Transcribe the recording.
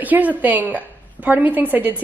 Here's the thing. Part of me thinks I did see